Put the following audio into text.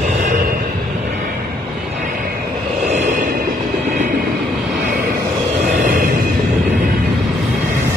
(no speech)